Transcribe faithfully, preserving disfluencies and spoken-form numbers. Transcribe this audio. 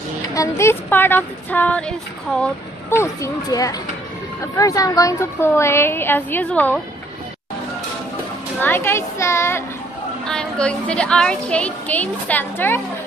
And this part of the town is called Buxingjie. First, I'm going to play as usual. Like I said, I'm going to the arcade game center.